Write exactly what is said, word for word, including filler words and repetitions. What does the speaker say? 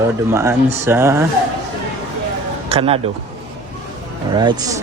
Dumaan sa Kanado. Alright.